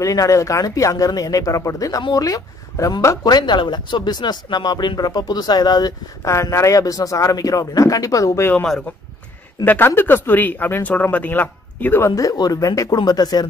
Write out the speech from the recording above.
வெளிநாடுகளுக்கு அனுப்பி அங்கேருந்து எண்ணெய் பெறப்படுது. நம்ம ஊர்லேயும் ரொம்ப குறைந்த அளவில். ஸோ பிஸ்னஸ் நம்ம அப்படின்றப்ப புதுசாக ஏதாவது நிறைய பிஸ்னஸ் ஆரம்பிக்கிறோம் அப்படின்னா கண்டிப்பாக அது உபயோகமாக இருக்கும். இந்த கந்து கஸ்தூரி அப்படின்னு சொல்கிறோம் பார்த்தீங்களா, இது வந்து ஒரு வெண்டை குடும்பத்தை சேர்ந்த.